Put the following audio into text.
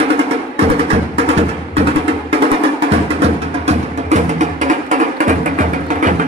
(no speech)